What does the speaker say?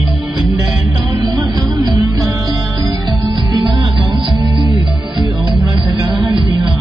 เป็นแดนต้นมะขามป่า ที่มาของชื่อคือองค์รัชกาลที่ห้า